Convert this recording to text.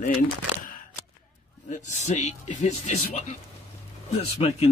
Then let's see if it's this one that's making